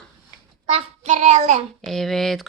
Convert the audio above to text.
Bastıralım. Evet.